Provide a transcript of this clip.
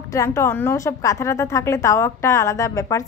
ট্রাঙ্কটা অন্য সব কাঁথা টাথা থাকলে তাও একটা আলাদা ব্যাপার।